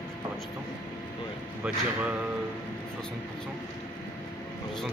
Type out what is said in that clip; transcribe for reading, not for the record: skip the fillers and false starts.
La plupart du temps. Ouais. On va dire 60%.